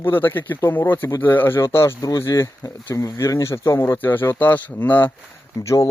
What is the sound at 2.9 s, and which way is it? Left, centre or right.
Speech, left.